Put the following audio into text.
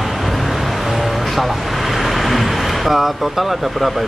Salah. Total ada berapa ini?